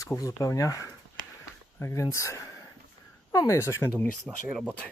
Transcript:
Uzupełnia. Tak więc no my jesteśmy dumni z naszej roboty.